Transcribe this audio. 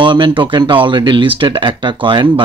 OMN টোকেনটা already listed একটা coin বা